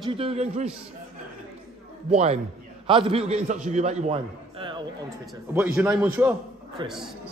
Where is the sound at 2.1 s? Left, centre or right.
Right.